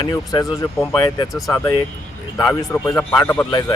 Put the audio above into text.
उपसायचा जो पंप आहे त्याचं साधं एक 10-20 रुपयाचा पार्ट बदलायचा.